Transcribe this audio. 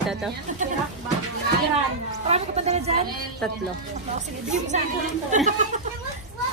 Ito. Iran. Marami ka pa dala dyan? Tatlo. Sige, bigyan mo sa akin.